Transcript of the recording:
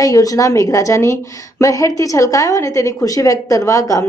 યોજના મેઘરાજાની મહેરથી છલકાયો અને તેની ખુશી વ્યક્ત કરવા ગામ.